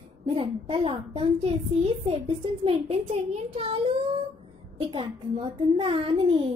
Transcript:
మీరంతా లాక్డౌన్ చేసి safe distance maintain చెయ్యండి చాలు. ఇక అర్థమవుతుందా అని.